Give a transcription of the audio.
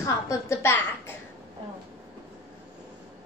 Top of the back. Oh.